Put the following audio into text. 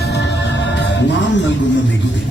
നാം നൽകുന്ന നികുതി.